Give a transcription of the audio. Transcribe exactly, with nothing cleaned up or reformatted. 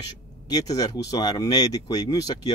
kétezer-huszonhárom negyedik hóig műszaki.